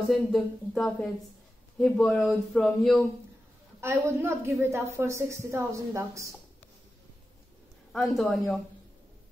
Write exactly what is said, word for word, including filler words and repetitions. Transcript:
Ducats he borrowed from you? I would not give it up for sixty thousand ducks. Antonio.